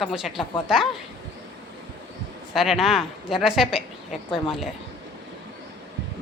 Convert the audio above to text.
ముచ్చట్లకు పోతా, సరేనా? జర్రసేపే, ఎక్కువ మళ్ళీ.